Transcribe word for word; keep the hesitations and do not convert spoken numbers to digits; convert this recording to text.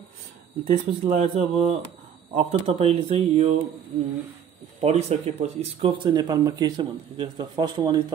त्यसपछि लागेर चाहिँ अब आफ्टर तपाईँले चाहिँ यो पढिसकेपछि स्कोप चाहिँ नेपालमा के छ भन्दाखेरि, the first one is.